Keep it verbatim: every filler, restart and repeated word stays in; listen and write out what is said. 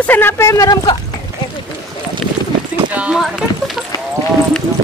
ᱥᱮᱱᱟᱯᱮ ᱢᱮᱨᱚᱢ ᱠᱚ।